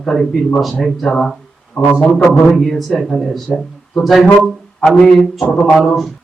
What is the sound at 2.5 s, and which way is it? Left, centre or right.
Speech, centre.